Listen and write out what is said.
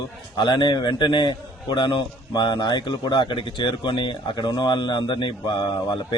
అలానే వెంటనే కూడాను మా నాయకులు కూడా అక్కడికి చేరుకొని అక్కడ ఉన్న వాళ్ళని అందరినీ వాళ్ళ.